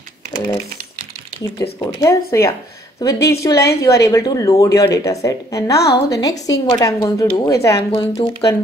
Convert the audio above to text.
Let's keep this code here. So yeah, so with these two lines you are able to load your data set. And now the next thing what I'm going to do is I'm going to